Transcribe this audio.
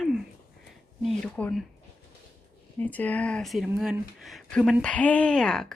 นี่ทุกคน นี่จ้าสีน้ำเงิน คือมันเท่อะ